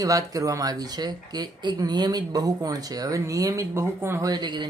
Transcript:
વાત કરવામાં આવી છે કે એક નિયમિત બહુકોણ છે. હવે નિયમિત બહુકોણ હોય એટલે કે